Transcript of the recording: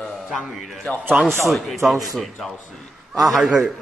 章鱼的装饰装饰装饰。啊，还可以。